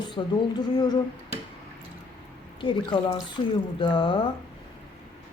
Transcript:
Sosla dolduruyorum. Geri kalan suyumu da.